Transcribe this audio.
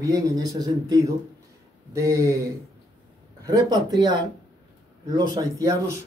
Bien en ese sentido de repatriar los haitianos.